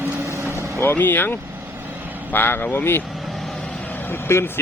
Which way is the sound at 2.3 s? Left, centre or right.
Left.